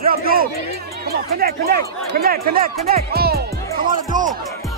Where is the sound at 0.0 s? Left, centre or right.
Right.